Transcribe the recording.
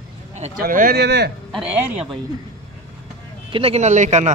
अरे, एरिया ने। अरे, एरिया भाई। कितना कितना ले खाना?